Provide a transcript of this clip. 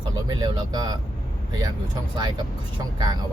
ขับรถไม่เร็วเราก็พยายามอยู่ช่องซ้ายกับช่องกลางเอาไว้